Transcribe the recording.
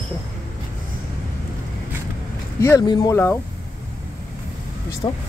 Y el mismo lado, ¿listo?